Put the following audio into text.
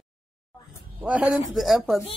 We're heading to the airport.